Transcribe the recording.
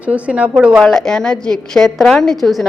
చూసినప్పుడు వాళ్ళ ఎనర్జీ క్షేత్రాన్ని చూసిన.